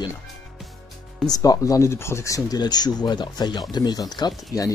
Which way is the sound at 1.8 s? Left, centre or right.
Left.